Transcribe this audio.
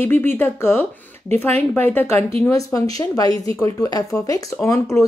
AB be the curve defined by the continuous function y is equal to f of x on closed.